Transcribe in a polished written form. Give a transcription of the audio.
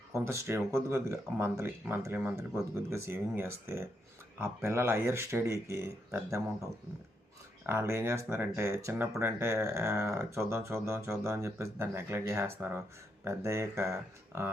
కొంత సేవింగ్ కొద్ది కొద్దిగా monthly monthly monthly కొద్ది కొద్దిగా సేవింగ్ చేస్తే ఆ పిల్లల హయ్యర్ స్టడీకి పెద్ద అమౌంట్ అవుతుంది. వాళ్ళు ఏం చేస్తున్నారంటే చిన్నప్పుడు అంటే చూద్దాం చూద్దాం చూద్దాం అని చెప్పేసి దాన్ని నెగ్లెక్ట్ చేసేస్తున్నారు. పెద్ద అయ్యాక.